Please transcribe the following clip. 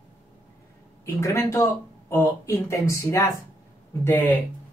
Incremento o intensidad de